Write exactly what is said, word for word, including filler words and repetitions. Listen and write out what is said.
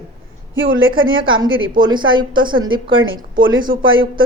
ही उल्लेखनीय कामगिरी पोलीस आयुक्त संदीप कर्णिक, पोलीस उपायुक्त.